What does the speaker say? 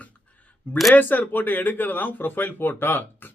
Blazer போட்டு எடுக்கிறது தான் ப்ரொஃபைல் போட்டோ.